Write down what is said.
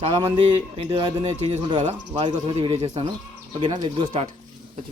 చాలామంది ఇంటి దగ్గరనే చేంజ్ చేసుకుంటారు కదా, వారి కోసం అయితే వీడియో చేస్తాను. ఓకేనా, let's go start.